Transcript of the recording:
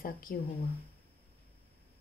ऐसा क्यों हुआ?